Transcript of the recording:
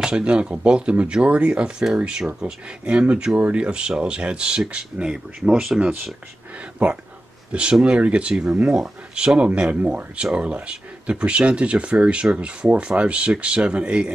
Identical. Both the majority of Farey circles and majority of cells had 6 neighbors. Most of them had 6. But the similarity gets even more. Some of them had more or less. The percentage of Farey circles 4, 5, 6, 7, 8,